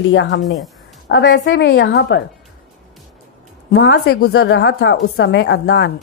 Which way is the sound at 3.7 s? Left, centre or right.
Left.